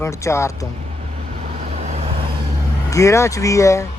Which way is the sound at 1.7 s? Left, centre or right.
Centre.